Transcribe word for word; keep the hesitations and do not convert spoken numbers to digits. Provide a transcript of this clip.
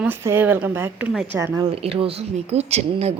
నమస్తే, welcome back to my channel. ఈరోజు మీకు చిన్న.